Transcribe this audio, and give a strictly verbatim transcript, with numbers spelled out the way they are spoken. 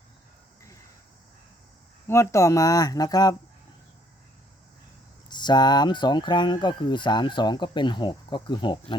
งวดต่อมานะครับ สาม สองครั้งก็คือสาม สองก็เป็นหกก็คือหกนั่น